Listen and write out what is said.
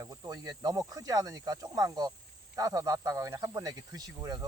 또 이게 너무 크지 않으니까 조그만 거 따서 놨다가 그냥 한 번 이렇게 드시고 그래서.